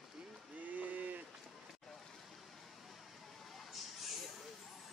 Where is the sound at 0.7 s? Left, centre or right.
Right.